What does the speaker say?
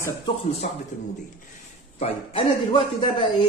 حسب تخن صاحبه الموديل. طيب أنا دلوقتي ده بقى إيه؟